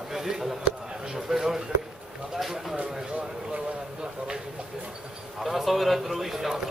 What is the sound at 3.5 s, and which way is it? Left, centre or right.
Speech, right.